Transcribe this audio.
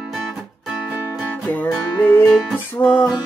Can make this world.